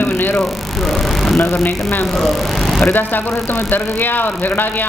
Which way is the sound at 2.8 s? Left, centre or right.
Left.